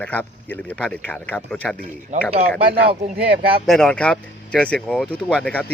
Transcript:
นะครับอย่าลืมอย่าพลาดเด็ดขาดนะครับรสชาติดี น้องจอก การบริการดีครับ บ้านนอกกรุงเทพครับ แน่นอนครับ เจอเสียงโหทุกๆวันนะครับ